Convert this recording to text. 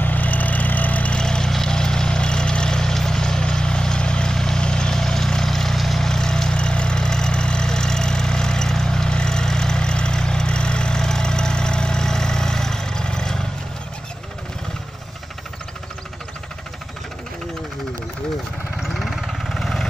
(no speech)